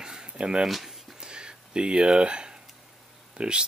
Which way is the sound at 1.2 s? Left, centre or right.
Right.